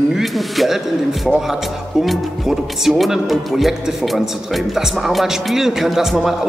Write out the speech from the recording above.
Genügend Geld in dem Fonds hat, um Produktionen und Projekte voranzutreiben, dass man auch mal spielen kann, dass man mal